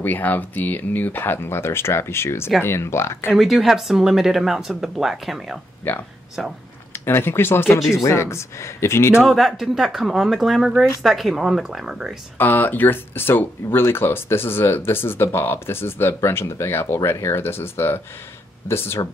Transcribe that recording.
We have the new patent leather strappy shoes in black. And we do have some limited amounts of the black cameo. Yeah. So. And I think we still have some of these wigs. If you need to. No, that didn't that come on the Glamour Grace? That came on the Glamour Grace. You're so really close. This is the bob. This is the Brunch on the Big Apple red hair. This is her.